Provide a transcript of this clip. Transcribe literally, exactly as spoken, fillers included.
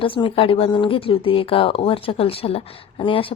मी काडी बांधून घेतली होती एका वरच्या कलशाला आणि अशा.